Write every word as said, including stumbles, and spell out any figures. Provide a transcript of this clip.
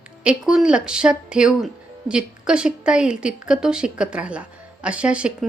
एकूण लक्षात ठेवून जितकं शिकता येईल तितकं तो शिकत राहिला. अशा शिकण्या.